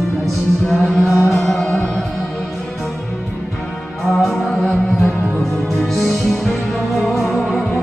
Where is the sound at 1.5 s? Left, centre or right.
Centre.